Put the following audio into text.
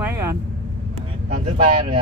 Mấy rồi anh? Tầng thứ ba rồi.